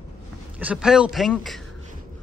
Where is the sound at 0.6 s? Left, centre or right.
Centre.